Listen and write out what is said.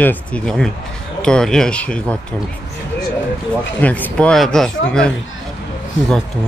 Jest i da mi to riješi i gotovo. Nek spoje da se ne bi i gotovo.